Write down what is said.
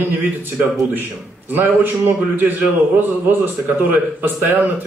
Не видят себя в будущем. Знаю очень много людей зрелого возраста, которые постоянно